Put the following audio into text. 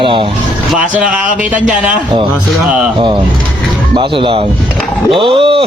Ano? Baso na kakapitan dyan, ha? Oh. Baso lang. Ah. Oh. Baso lang. Oh!